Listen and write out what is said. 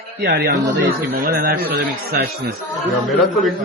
Diğer yanda da Ezgi Mola, neler söylemek istersiniz? Ya merakla bekliyorum.